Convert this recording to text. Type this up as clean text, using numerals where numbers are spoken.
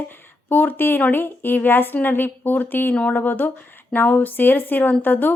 ಪೂರ್ತಿ ನೋಡಿ, ಈ ವ್ಯಾಸ್ಲಿನಲ್ಲಿ ಪೂರ್ತಿ ನೋಡಬಹುದು ನಾವು ಸೇರಿಸಿರುವಂಥದ್ದು.